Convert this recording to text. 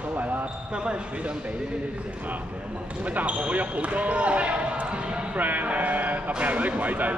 所謂啦，慢慢學。相比呢啲啊嘛。但係我有好多 friend 咧，特別係嗰啲鬼仔。